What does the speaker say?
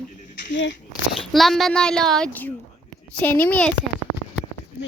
Ye. Lan ben hala acım. Seni mi yesem?